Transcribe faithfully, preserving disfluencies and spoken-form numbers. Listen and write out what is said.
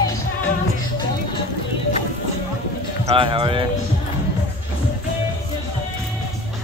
Hi, how are you?